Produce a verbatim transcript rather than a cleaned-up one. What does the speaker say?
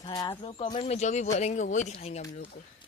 आप लोग कमेंट में जो भी बोलेंगे वही दिखाएंगे हम लोग को।